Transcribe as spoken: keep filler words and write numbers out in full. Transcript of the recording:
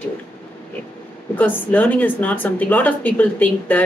Okay. Because learning is not something, a lot of people think that.